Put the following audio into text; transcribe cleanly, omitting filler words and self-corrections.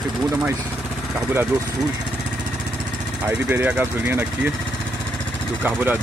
Segunda, mas carburador sujo. Aí liberei a gasolina aqui do carburador.